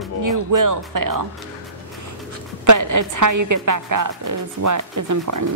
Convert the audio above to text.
You will fail. But it's how you get back up is what is important.